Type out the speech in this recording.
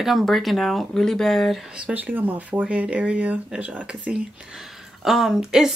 Like, I'm breaking out really bad, especially on my forehead area, as y'all can see. It's